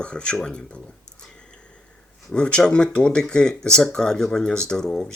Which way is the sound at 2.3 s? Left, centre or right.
Centre.